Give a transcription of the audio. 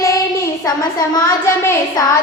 లేని సమ సమాజమే.